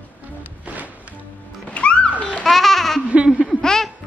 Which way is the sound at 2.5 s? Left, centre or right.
Centre.